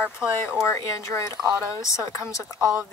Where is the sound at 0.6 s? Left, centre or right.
Left.